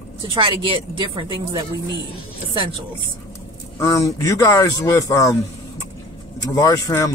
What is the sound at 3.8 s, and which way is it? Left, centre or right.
Speech, centre.